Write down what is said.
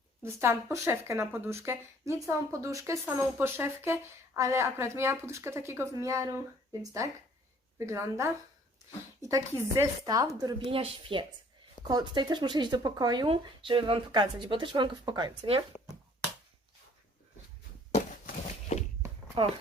Dostałam poszewkę na poduszkę. Nie całą poduszkę, samą poszewkę, ale akurat miałam poduszkę takiego wymiaru, więc tak wygląda. I taki zestaw do robienia świec. Tutaj też muszę iść do pokoju, żeby wam pokazać, bo też mam go w pokoju, co nie? O,